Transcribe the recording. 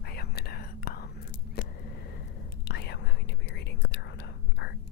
I am going to be reading Throne of, or